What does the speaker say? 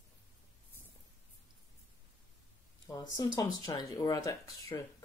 I sometimes change it or add extra.